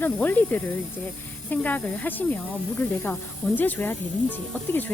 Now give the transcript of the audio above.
이런 원리들을 이제 생각을 하시면 물을 내가 언제 줘야 되는지, 어떻게 줘야